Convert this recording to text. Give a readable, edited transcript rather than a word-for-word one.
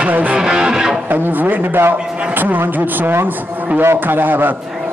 Place, and you've written about 200 songs. We all kind of have a